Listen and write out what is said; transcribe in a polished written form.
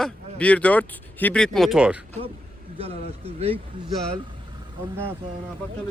1.4 hibrit motor. Çok güzel araçtır. Renk güzel. Ondan sonra bakalım.